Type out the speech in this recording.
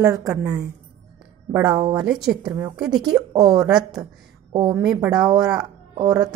Colour करना है बड़ा ओ वाले चित्र में। ओके, देखिए औरत, ओ में बड़ा और औरत।